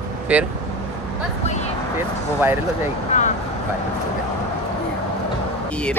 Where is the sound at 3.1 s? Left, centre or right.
Left.